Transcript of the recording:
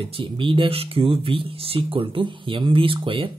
B dash QV equal to MV square.